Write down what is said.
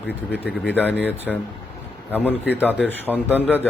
পৃথিবী থেকে বিদায় নিয়েছেন, এমনকি তাদের সন্তানরা।